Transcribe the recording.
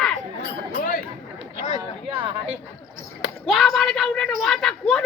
கோபாலுக்கு விட்டுட்டு ஓட்ட கூடு.